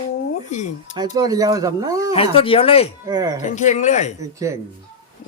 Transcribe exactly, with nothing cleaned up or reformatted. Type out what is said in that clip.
ย ให้ตัวเดียวสำนะ ให้ตัวเดียวเลย เออ เข่งๆเลย เข่ง